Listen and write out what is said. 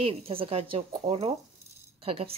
የተዘጋጀው ቆሎ ከገብስ።